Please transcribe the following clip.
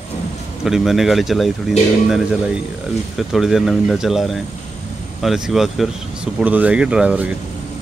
थोड़ी मैंने गाड़ी चलाई, थोड़ी नविंदा ने चलाई, अभी फिर थोड़ी देर नविंदा चला रहे हैं और इसके बाद फिर सुपुर्द हो जाएगी ड्राइवर के।